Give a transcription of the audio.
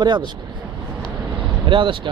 Рядышком. Рядышком.